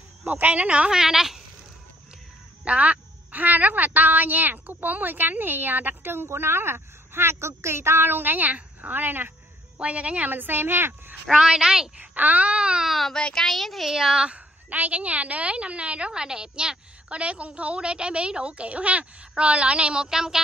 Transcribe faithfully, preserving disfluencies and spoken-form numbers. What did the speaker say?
Một cây nó nở hoa đây. Đó, hoa rất là to nha. Cúc bốn mươi cánh thì đặc trưng của nó là hoa cực kỳ to luôn cả nhà. Ở đây nè, quay cho cả nhà mình xem ha. Rồi đây, đó, về cây thì đây cả nhà, đế năm nay rất là đẹp nha. Có đế con thú, đế trái bí đủ kiểu ha. Rồi loại này một trăm k.